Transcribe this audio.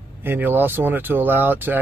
And you'll also want it to allow it to